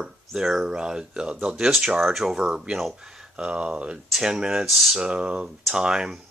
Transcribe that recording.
They'll discharge over, 10 minutes time.